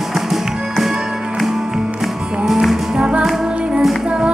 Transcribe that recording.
Tavallinen.